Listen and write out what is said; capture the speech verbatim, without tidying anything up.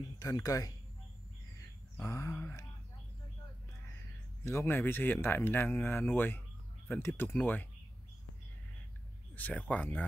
Thân cây. Đó. Gốc này bây giờ hiện tại mình đang nuôi, vẫn tiếp tục nuôi. Sẽ khoảng.